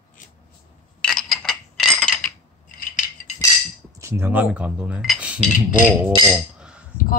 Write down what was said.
긴장감이 감도네. 뭐.